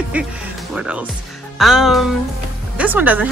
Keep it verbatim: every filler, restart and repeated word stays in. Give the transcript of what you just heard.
What else? Um, this one doesn't